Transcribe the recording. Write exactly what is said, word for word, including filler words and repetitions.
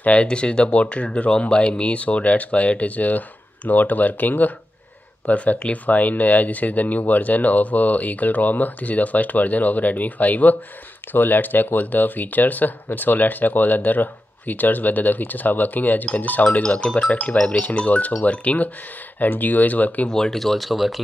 As this is the ported ROM by me, so that's why it is uh, not working perfectly fine. As this is the new version of uh, Eagle ROM, this is the first version of Redmi five. So let's check all the features. So let's check all other features, whether the features are working. As you can see, sound is working perfectly, vibration is also working, and Jio is working, Volt is also working.